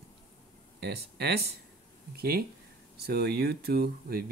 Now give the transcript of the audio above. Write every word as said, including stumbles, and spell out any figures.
S S. Okay, so U two will